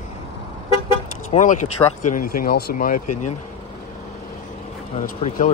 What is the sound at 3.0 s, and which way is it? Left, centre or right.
Speech, left.